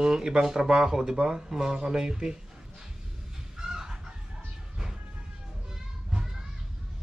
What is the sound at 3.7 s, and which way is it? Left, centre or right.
Chicken, right.